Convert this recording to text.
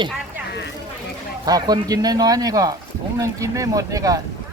ถ้าคนกินน้อยๆนี่ก็ถุงหนึ่งกินไม่หมดนี่ก็